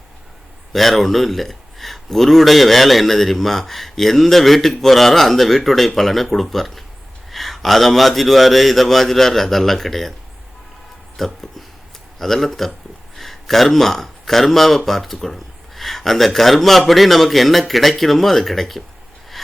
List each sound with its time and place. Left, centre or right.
0.7 s speech: centre
11.2 s speech: centre